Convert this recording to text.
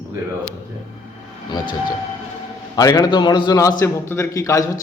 ভোগের ব্যবস্থা আছে। আচ্ছা আচ্ছা। আর এখানে তো মানুষজন আসছে, ভক্তদের কি কাজ হচ্ছে?